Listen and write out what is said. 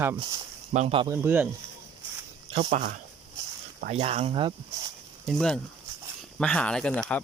ครับ บางพาเพื่อนๆ เข้าป่า ป่ายางครับ เพื่อนๆ มาหาอะไรกันเหรอครับ